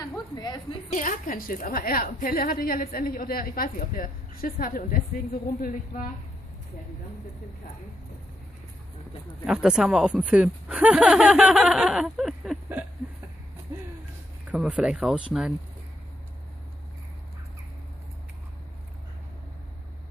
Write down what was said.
Hund, er ist nicht so. Er hat keinen Schiss, aber Pelle hatte ja letztendlich auch der, ich weiß nicht, ob der Schiss hatte und deswegen so rumpelig war. Ja, da muss jetzt hinkacken. Ach, das haben wir auf dem Film. Können wir vielleicht rausschneiden.